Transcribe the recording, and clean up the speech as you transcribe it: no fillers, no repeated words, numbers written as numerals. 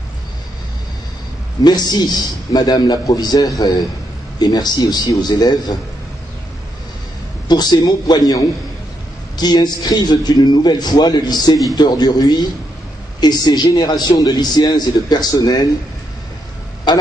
Merci, Madame la proviseure, et merci aussi aux élèves pour ces mots poignants qui inscrivent une nouvelle fois le lycée Victor Duruy et ses générations de lycéens et de personnel à la